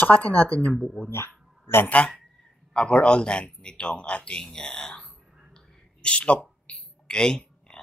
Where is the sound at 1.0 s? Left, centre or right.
Left.